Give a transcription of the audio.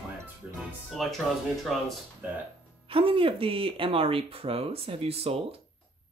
Plants release electrons, neutrons. That. How many of the MRePros have you sold?